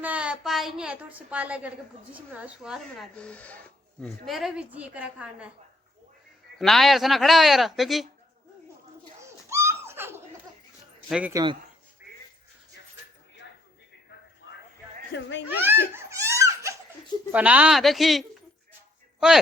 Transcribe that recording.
मैं पाई नहीं है, थोड़ी सी पालक करके भुज्जी सी बना, स्वाद बना दूंगी। मेरे भी जी करा खाना है। ना यार सना खड़ा हो यार, देखी देखी क्यों। मैं पना देखी। ओए।